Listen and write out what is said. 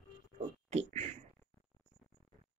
Okay.